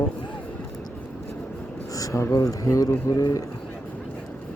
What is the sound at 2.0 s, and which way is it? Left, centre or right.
Speech, left.